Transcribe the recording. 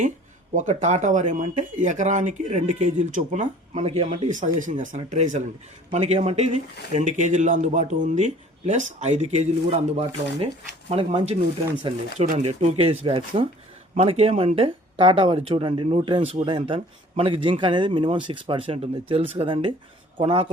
ఒక టాటా వారు ఏమంటే ఎకరానికి 2 కేజీలు చొప్పున మనకి ఏమంటే ఈ సజెషన్ చేస్తాను ట్రేసర్ అండి. మనకి ఏమంటే ఇది 2 కేజీల్లో అందుబాటు ఉంది, ప్లస్ 5 కేజీలు కూడా అందుబాటులో ఉంది. మనకి మంచి న్యూట్రియన్స్ అండి. చూడండి 2 kgs bags. మనకేమంటే టాటా వారి చూడండి న్యూట్రియన్స్ కూడా ఎంత మనకి జింక్ అనేది మినిమం 6% ఉంది, తెలుసు కదండి. కొనాకు.